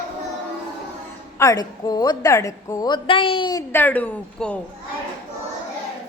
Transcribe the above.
અડકો દડકો દહીં દડુકો.